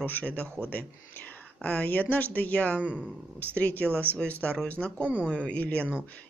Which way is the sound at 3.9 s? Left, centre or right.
Right.